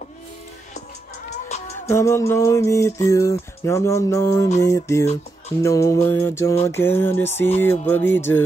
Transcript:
I'm not knowing with you, I'm not knowing with you. No one don't care to see what we do.